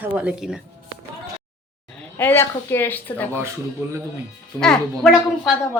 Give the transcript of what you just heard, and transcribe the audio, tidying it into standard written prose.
বলে কিনা। এই দেখো কে এসছে, দেখো। আবার শুরু করলে তুমি? তুমি হ্যাঁ, এগুলো বন্ধ ওরকম কথা।